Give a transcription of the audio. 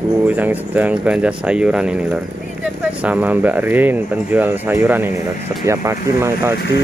Yang sedang belanja sayuran ini lur, sama Mbak Rin penjual sayuran ini lur. Setiap pagi mangkal di